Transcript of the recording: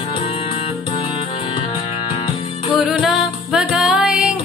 Corona भगाएंगे।